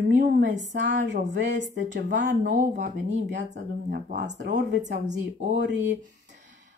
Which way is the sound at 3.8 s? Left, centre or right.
Right.